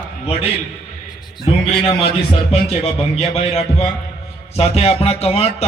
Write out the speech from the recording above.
વડીલ ડુંગરીના માજી સરપંચ એવા ભંગિયાભાઈ રાઠવા, સાથે આપણા કવાંટ.